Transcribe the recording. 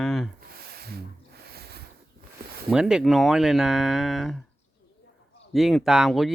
เหมือนเด็กน้อยเลยนะ ยิ่งตามก็